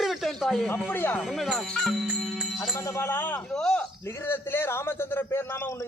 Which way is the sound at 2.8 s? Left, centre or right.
Left.